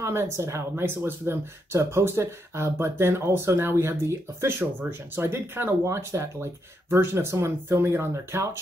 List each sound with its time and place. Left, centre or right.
0.0 s speech: right
5.9 s speech: right